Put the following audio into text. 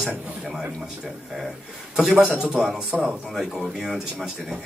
車に乗ってまいりまして、途中馬車ちょっと空を飛んだりこうビューンってしましてね。